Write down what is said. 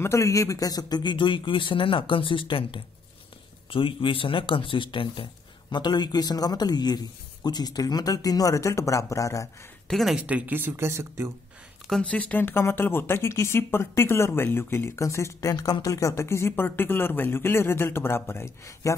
मतलब ये भी कह सकते हो कि जो इक्वेशन है ना कंसिस्टेंट है, जो इक्वेशन है कंसिस्टेंट है, मतलब इक्वेशन का मतलब ये रही कुछ इस तरीके, मतलब तीनों रिजल्ट बराबर आ रहा है, ठीक है ना, इस तरीके से कह सकते हो। कंसिस्टेंट का मतलब होता है कि किसी पर्टिकुलर वैल्यू के लिए, कंसिस्टेंट का मतलब क्या होता है, किसी पर्टिकुलर वैल्यू के लिए रिजल्ट बराबर आए, या।